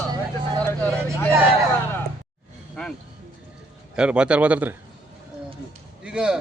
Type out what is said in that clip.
ಯಾರು ಮಾತಾಡ್ತೀರಿ? ಈಗ.